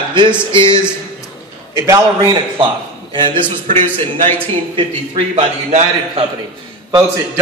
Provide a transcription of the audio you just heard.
This is a ballerina clock, and this was produced in 1953 by the United Company. Folks, it